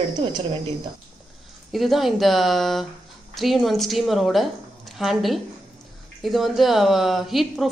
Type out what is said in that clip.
எடுத்து வச்சிட வேண்டியது தான். இதுதான் இந்த 3 in 1 ஸ்டீமரோட ஹேண்டில். இது வந்து ஹீட் ப்ரூஃப்.